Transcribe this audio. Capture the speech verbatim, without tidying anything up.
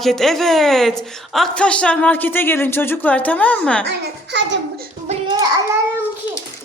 Evet. Aktaşlar Market'e gelin çocuklar, tamam mı? Anne hadi buraya alalım ki.